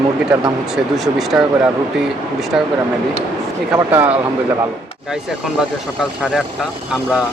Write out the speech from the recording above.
মুরগিটার দাম হচ্ছে 220 টাকা করে, আর রুটি 20 টাকা করে মেবি। এই খাবারটা আলহামদুলিল্লাহ ভালো। গাইস, এখন বাজে সকাল 8:30। আমরা